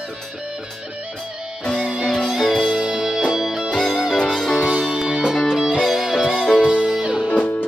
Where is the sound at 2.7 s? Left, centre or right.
Right.